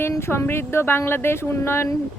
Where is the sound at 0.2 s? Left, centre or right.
Left.